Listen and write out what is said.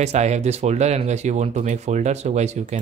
Guys, I have this folder, and guys, you want to make folder, so guys, you can.